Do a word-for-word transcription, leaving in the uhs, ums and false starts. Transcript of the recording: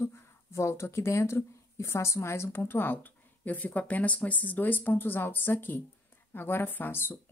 Volto aqui dentro e faço mais um ponto alto. Eu fico apenas com esses dois pontos altos aqui. Agora, faço